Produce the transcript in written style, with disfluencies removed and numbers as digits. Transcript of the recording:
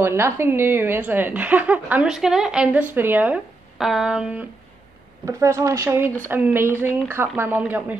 Nothing new, is it? I'm just gonna end this video. But first I want to show you this amazing cup my mom got me.